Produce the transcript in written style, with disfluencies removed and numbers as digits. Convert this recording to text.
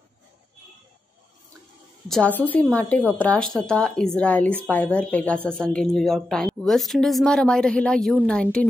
જાસૂસી માટે વપરાશ થતા ઇઝરાયેલી સ્પાયવેર પેગાસસ અંગે New York times. Waste ઇન્ડિઝમાં રમાઈ રહેલા U19.